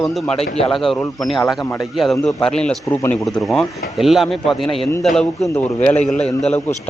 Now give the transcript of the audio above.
வந்து மடக்கி அழகாக ரோல் பண்ணி அழகாக மடக்கி அதை வந்து பர்லினில் ஸ்க்ரூ பண்ணி கொடுத்துருக்கோம். எல்லாமே பார்த்தீங்கன்னா எந்த அளவுக்கு இந்த ஒரு வேலைகளில் எந்த அளவுக்கு.